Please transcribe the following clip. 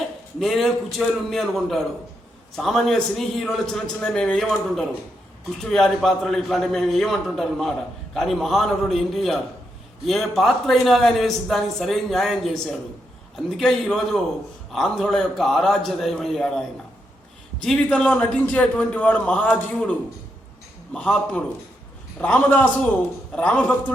నేనే కుచేలుణ్ణి అనుకుంటాడు. సామాన్య సినీ హీరోలు చిన్న చిన్న మేము వేయమంటుంటారు, కుష్టు వ్యాధి పాత్రలు ఇట్లాంటివి మేము వేయమంటుంటారు అన్నమాట. కానీ మహానటుడు ఎన్టీఆర్ ఏ పాత్ర అయినా కానీ వేసి దానికి సరైన న్యాయం చేశాడు. అందుకే ఈరోజు ఆంధ్రుల యొక్క ఆరాధ్య దైవమయ్యాడు ఆయన. జీవితంలో నటించేటువంటి వాడు మహాజీవుడు, మహాత్ముడు. రామదాసు రామభక్తుడు.